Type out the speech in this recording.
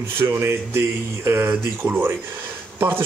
Dei colori. Parte.